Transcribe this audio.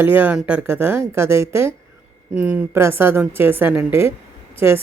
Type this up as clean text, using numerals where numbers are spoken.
అంటారు కదా, ఇంకా అదైతే ప్రసాదం చేశానండి. చేసి.